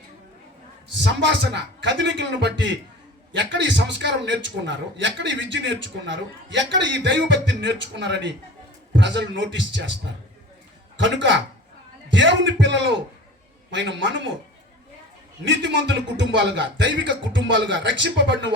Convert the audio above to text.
సంభాషణ, కదలికలను బట్టి ఎక్కడ ఈ సంస్కారం నేర్చుకున్నారు, ఎక్కడ ఈ విద్య నేర్చుకున్నారు, ఎక్కడ ఈ దైవభక్తిని నేర్చుకున్నారని ప్రజలు నోటీస్ చేస్తారు. కనుక దేవుని పిల్లలు అయిన మనము నీతిమంతుల కుటుంబాలుగా, దైవిక కుటుంబాలుగా రక్షింపబడిన.